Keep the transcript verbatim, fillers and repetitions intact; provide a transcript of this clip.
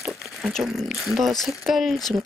좀 더 색깔 좀.